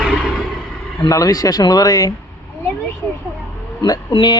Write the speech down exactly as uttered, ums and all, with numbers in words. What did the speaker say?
എന്താണ് വിശേഷങ്ങൾ പറയേ ഉണ്ണിയെ?